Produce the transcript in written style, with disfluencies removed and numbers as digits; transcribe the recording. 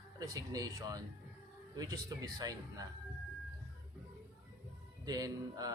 resignation, which is to be signed na. Then,